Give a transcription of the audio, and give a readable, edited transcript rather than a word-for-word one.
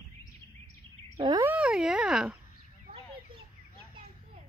Oh, yeah.